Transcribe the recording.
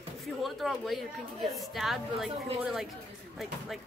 If you hold it the wrong way, your pinky gets stabbed. But like if you hold it like.